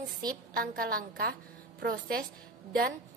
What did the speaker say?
Prinsip, langkah-langkah, proses, dan